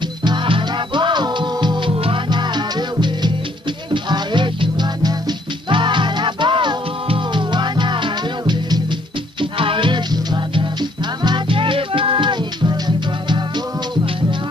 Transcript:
Barabo, wanarewe, aeshurana. Barabo, wanarewe, aeshurana. Amateko.